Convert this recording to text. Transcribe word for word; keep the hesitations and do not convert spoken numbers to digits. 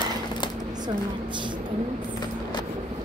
So much things.